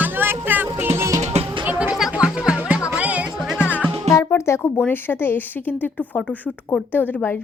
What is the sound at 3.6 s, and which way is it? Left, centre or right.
Music, left.